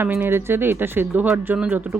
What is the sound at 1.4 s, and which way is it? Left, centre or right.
Speech, right.